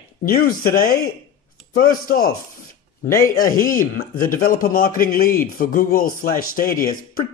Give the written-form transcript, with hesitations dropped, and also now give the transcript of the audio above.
News today. First off, Nate Ahim, the developer marketing lead for Google/Stadia, is